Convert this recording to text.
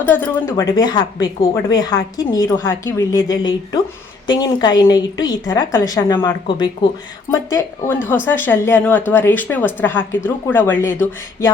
ಯಾವುದಾದ್ರೂ ಒಂದು ಒಡವೆ ಹಾಕಬೇಕು. ಒಡವೆ ಹಾಕಿ ನೀರು ಹಾಕಿ ವೀಳ್ಯದೆಲೆ ಇಟ್ಟು ತೆಂಗಿನಕಾಯಿನ ಇಟ್ಟು ಈ ಥರ ಕಲಶನ ಮಾಡ್ಕೋಬೇಕು. ಮತ್ತು ಒಂದು ಹೊಸ ಶಲ್ಯನೋ ಅಥವಾ ರೇಷ್ಮೆ ವಸ್ತ್ರ ಹಾಕಿದರೂ ಕೂಡ ಒಳ್ಳೆಯದು.